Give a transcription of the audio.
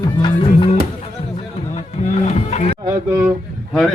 Hare.